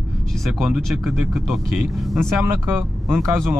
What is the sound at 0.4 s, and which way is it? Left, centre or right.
Speech, centre.